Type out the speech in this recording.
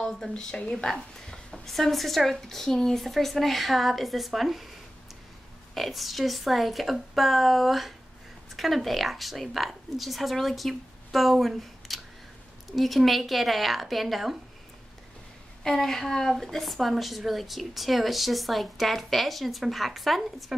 All of them to show you, but so I'm just gonna start with bikinis. The first one I have is this one. It's just like a bow. It's kind of big actually, but it just has a really cute bow, and you can make it a bandeau. And I have this one, which is really cute too. It's just like dead fish, and it's from PacSun. It's from